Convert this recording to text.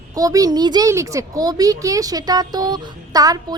কবি নিজেই লিখছে, কবিকে সেটা তো তার।